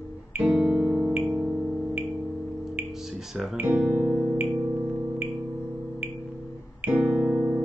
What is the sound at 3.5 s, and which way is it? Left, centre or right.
Music, centre.